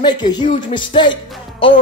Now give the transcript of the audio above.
Make a huge mistake or